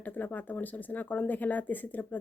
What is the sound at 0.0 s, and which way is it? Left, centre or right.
Speech, left.